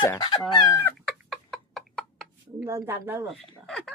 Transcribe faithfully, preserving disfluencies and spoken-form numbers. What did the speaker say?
দাদা।